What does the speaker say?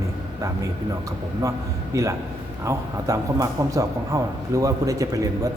ตามนี้พี่น้องครับผมเนาะนี่แหละเอาตามความมักความสอบของเฮาหรือว่าผู้ใดจะไปเรียนเบิด